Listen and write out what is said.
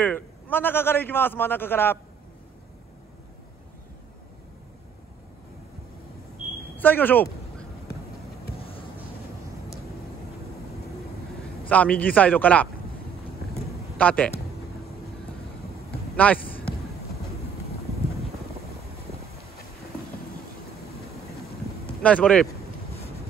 真ん中からいきます。真ん中から。さあ行きましょう。さあ右サイドから縦、ナイス。ナイスボール。